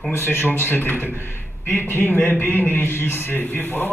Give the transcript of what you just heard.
Хүмүүсийн шүүмжлээд байдаг. Би тийм ээ, би нэгийг хийсээ, би буруу.